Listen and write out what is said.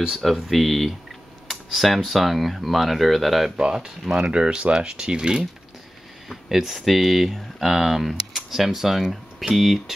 Of the Samsung monitor that I bought, monitor slash TV. It's the Samsung P2.